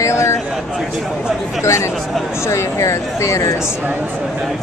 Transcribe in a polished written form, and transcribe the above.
Trailer. Go in and show you here at the theaters.